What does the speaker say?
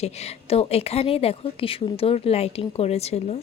তো এখানেই দেখো কি সুন্দর লাইটিং করেছিল।